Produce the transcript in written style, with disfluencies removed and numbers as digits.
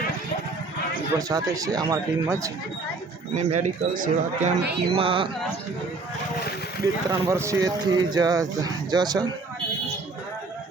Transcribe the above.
એ પણ સાથે છે અમારા ટીમમાં જ. અમે મેડિકલ સેવા કેમ્પમાં 2-3 વર્ષેથી જ છે.